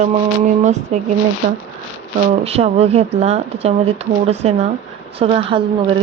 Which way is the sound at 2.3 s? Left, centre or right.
Right.